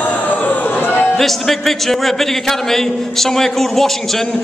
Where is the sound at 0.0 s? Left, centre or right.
Left.